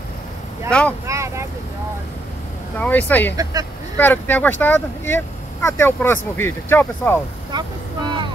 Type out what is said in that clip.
Então, maravilhosa. Então é isso aí. Espero que tenha gostado e até o próximo vídeo. Tchau, pessoal. Tchau, pessoal.